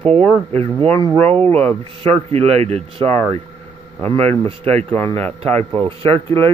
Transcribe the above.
Four is one roll of circulated, sorry, I made a mistake on that typo. Circulated.